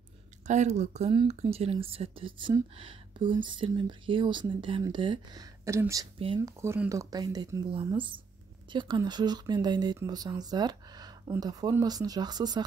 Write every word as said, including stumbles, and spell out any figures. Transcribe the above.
Қайырлы күн, күндеріңіз сәтті өтсін. Бүгін сіздермен бірге осындай дәмді ірімшікпен корн-дог дайындайтын боламыз. Тек қана шұжықпен дайындайтын болсаңыздар, онда формасын жақсы.